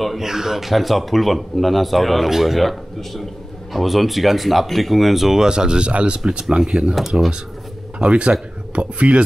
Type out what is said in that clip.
Immer wieder. Kannst du auch pulvern und dann hast du auch deine Ruhe, ja. Das stimmt. Aber sonst die ganzen Abdeckungen, sowas, also ist alles blitzblank hier, ne? Sowas. Aber wie gesagt, viele